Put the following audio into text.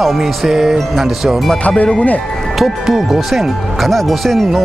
お店なんですよ。まあ、食べログねトップ5000かな、5000の。